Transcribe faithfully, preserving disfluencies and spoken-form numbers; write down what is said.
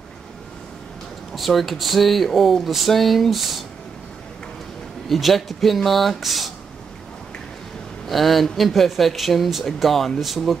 So we can see all the seams, ejector pin marks, and imperfections are gone. This will look